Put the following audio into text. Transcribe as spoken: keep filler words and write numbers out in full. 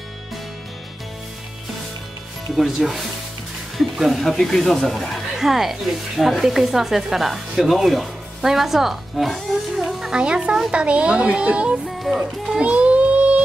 こんにちは。今日はハッピークリスマスだから。はい。ハッピークリスマスですから。今日飲むよ。飲みましょう。うん。あやさんたです。何でも言って。